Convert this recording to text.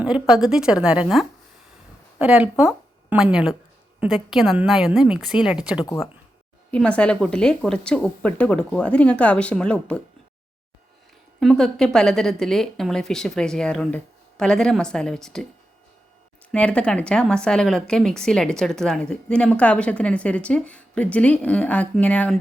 ഒരു പകുതി ചെറുനാരങ്ങ, ഒരല്പം മഞ്ഞൾ, ഇതൊക്കെ നന്നായി ഒന്ന് മിക്സിയിൽ അടിച്ചെടുക്കുക. ഈ മസാലക്കൂട്ടിൽ കുറച്ച് ഉപ്പിട്ട് കൊടുക്കുക. അത് നിങ്ങൾക്ക് ആവശ്യമുള്ള ഉപ്പ്. നമുക്കൊക്കെ പലതരത്തിൽ നമ്മൾ ഫിഷ് ഫ്രൈ ചെയ്യാറുണ്ട്, പലതരം മസാല വെച്ചിട്ട്. നേരത്തെ കാണിച്ച മസാലകളൊക്കെ മിക്സിയിൽ അടിച്ചെടുത്തതാണിത്. ഇത് നമുക്ക് ആവശ്യത്തിനനുസരിച്ച് ഫ്രിഡ്ജിൽ ഇങ്ങനെ.